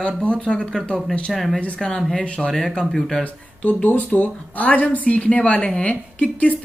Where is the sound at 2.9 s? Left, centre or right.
Centre.